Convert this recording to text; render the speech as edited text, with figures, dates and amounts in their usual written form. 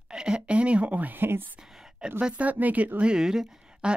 Anyways, let's not make it lewd.